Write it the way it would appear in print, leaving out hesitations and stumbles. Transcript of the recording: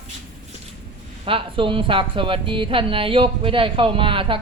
พระทรงศักดิ์สวัสดีท่านนายกไม่ได้เข้ามาทัก